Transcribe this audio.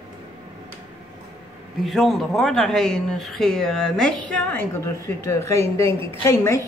Bijzonder hoor, daar heb je een scheer mesje. Enkel er zit geen, denk ik, geen mesje.